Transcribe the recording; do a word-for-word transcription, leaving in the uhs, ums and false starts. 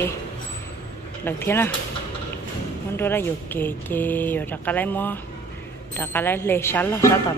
Lần thế nào mình đó là yêu kê chê rồi đặt cái lấy mua đặt cái lấy lê sáng lo sao tao.